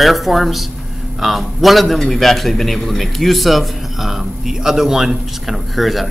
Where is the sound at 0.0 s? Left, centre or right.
Centre.